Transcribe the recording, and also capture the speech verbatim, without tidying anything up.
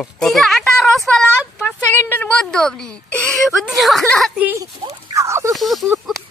কত? আটা রস পালাম পাঁচ সেকেন্ডের মধ্যে আপনি।